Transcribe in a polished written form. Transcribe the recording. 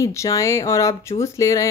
जाएं और आप जूस ले रहे हैं।